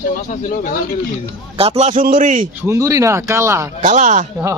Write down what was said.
কাতলা সুন্দরী। সুন্দরী না, কালা। কালা।